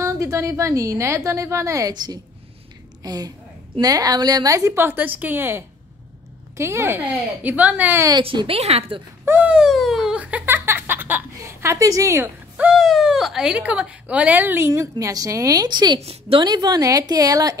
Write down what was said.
Dona Ivani, né, Dona Ivanete? É. Né? A mulher mais importante quem é? Quem é? Ivanete. Ivanete, bem rápido. Rapidinho. Ele como... Olha, é lindo. Minha gente, Dona Ivanete, ela